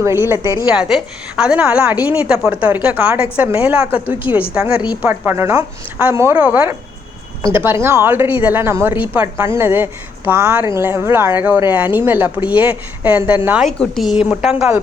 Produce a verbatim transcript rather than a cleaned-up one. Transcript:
வெளியில் தெரியாது. அதனால் அடீனியத்தை பொறுத்த வரைக்கும் காடெக்ஸை மேலாக்க தூக்கி வச்சு தாங்க ரீபாட் பண்ணணும். அது மோரோவர் இந்த பாருங்கள், ஆல்ரெடி இதெல்லாம் நம்ம ரீபாட் பண்ணது பாருங்களேன், எவ்வளோ அழகாக ஒரு அனிமல் அப்படியே இந்த நாய்க்குட்டி முட்டங்கால்.